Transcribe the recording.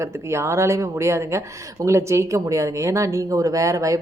யாராலையுமே முடியாதுங்க. உங்களை ஜெயிக்க முடியாதுங்க. ஏன்னா நீங்கள் ஒரு வேறு.